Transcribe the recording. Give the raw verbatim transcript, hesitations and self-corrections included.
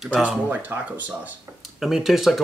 It tastes more like taco sauce. I mean, it tastes like a